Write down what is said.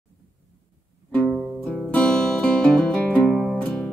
(no speech)